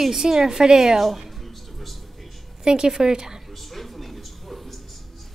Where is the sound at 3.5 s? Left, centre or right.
Centre.